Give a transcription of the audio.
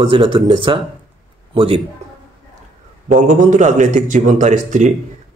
ফজিলাতুন্নেছা মুজিব। বঙ্গবন্ধুর রাজনৈতিক জীবন তার স্ত্রী।